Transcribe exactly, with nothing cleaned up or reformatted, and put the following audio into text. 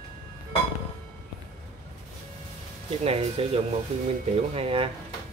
Chiếc này sử dụng một viên pin tiểu hai A.